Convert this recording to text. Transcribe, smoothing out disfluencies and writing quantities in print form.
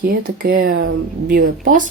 Є таке біле пасмо.